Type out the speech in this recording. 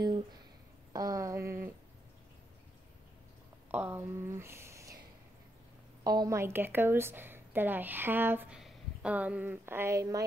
All my geckos that I have. I might.